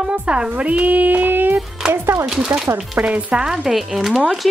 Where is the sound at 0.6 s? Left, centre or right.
Right.